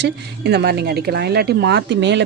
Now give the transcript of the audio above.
இந்த மாதிரி நீங்கள் அடிக்கலாம். இல்லாட்டி மாற்றி மேலே.